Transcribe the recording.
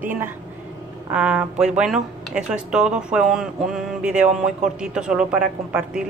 Pues bueno, eso es todo. Fue un video muy cortito solo para compartir.